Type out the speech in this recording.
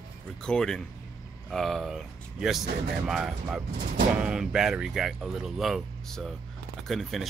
Recording yesterday, man, my phone battery got a little low, so I couldn't finish.